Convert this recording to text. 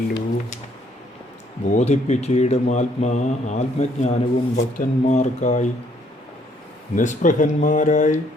ബോധിപ്പിച്ചിടും ആത്മജ്ഞാനവും ഭക്തന്മാർക്കായി. നിസ്പൃഹന്മാരായി.